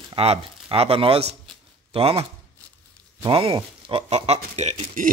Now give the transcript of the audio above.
Abre. Abre a nós. Toma. Toma. Ó, ó, ó.